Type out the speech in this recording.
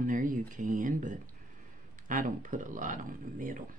There you can, but I don't put a lot on the middle.